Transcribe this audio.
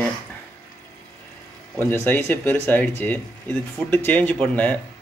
கொஞ்சம் சைஸே பெருசாகிடுச்சு. இதுக்கு food change பண்ணேன்.